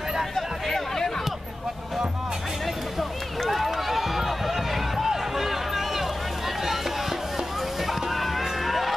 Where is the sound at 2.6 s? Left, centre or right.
Centre.